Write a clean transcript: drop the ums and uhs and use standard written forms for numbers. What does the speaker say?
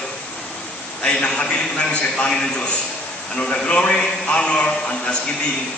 Ay nahabilin po namin sa Panginoon Diyos. And all the glory, honor, and thanksgiving.